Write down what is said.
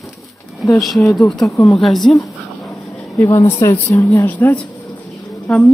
Дальше я иду в такой магазин. Иван остается меня ждать. А мне